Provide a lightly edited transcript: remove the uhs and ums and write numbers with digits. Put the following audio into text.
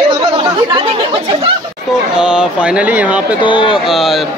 तो फाइनली यहाँ पे तो।